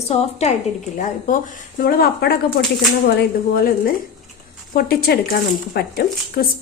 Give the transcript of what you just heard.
Soft ആയിട്ടിരിക്കില്ല. ഇപ്പോൾ നമ്മൾ പപ്പടമൊക്കെ പൊട്ടിക്കുന്ന പോലെ ഇതുപോലെ ഒന്ന് പൊട്ടിച്ചെടുക്കാൻ നമുക്ക് പറ്റും.